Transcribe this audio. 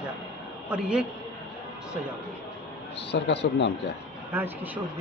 और ये सजा हुई। सर का शुभ नाम क्या है? राजकिशोर।